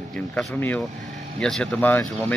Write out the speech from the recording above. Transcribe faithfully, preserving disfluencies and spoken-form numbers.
En el caso mío, ya se ha tomado en su momento.